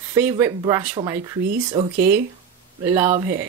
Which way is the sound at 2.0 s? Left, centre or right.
Right.